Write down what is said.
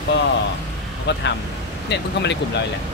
ก็เขาก็ทำเนี่ยเพิ่งเข้ามาในกลุ่มเราแหละ